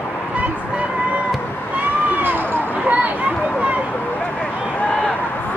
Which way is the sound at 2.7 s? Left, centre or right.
Right.